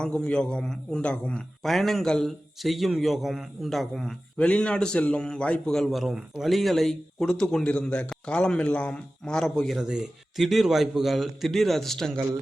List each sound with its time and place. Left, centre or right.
0.0 s a man's voice: centre
1.6 s a man's voice: centre
4.4 s a man's voice: centre
6.0 s a man's voice: centre
9.7 s a man's voice: centre